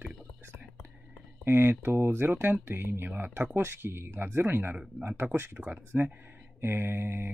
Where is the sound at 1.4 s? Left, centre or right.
Right.